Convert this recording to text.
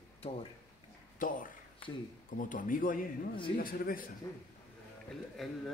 Thor. Thor. Sí. Como tu amigo ayer, ¿no? Sí. La cerveza. Sí. El